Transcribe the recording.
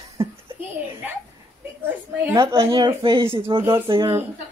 Here, not because my Not on your face, it will go to your.